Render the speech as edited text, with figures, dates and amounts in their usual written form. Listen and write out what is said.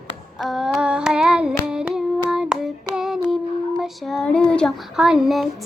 Aa, hayallerim vardı benim, başaracağım, hallet.